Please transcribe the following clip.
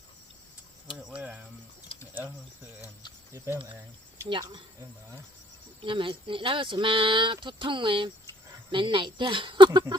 Yom, niam dab xwb mas thooj thooj, me naim tiag.